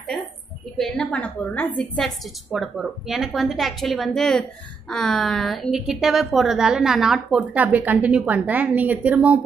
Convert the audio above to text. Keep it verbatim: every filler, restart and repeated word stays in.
இப்போ என்ன பண்ண போகிறோம்னா ஜிக்ஸாக் ஸ்டிச் போட போகிறோம். எனக்கு வந்துட்டு ஆக்சுவலி வந்து இங்கே கிட்டவே போடுறதால நான் நாட் போட்டுட்டு அப்படியே கண்டினியூ பண்ணுறேன். நீங்கள் திரும்பவும்.